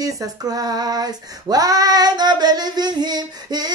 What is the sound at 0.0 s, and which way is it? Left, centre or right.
Female singing, right.